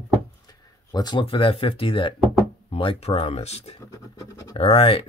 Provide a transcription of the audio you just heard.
Let's look for that 50 that Mike promised. All right.